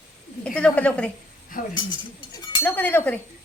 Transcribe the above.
इथे लवकर लवकर ये. लवकर ये, लवकर ये.